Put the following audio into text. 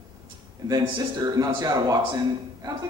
And then Sister Annunciata walks in, and I'm thinking,